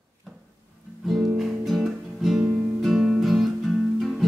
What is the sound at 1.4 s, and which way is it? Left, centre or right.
Guitar, centre.